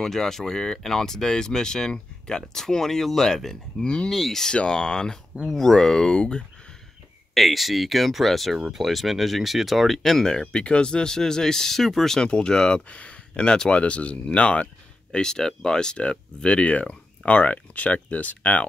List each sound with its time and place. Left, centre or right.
0.0 s speech: centre
3.8 s speech: centre
4.1 s speech: centre
7.3 s speech: centre
12.3 s speech: centre
15.1 s speech: centre; by 18.7 s left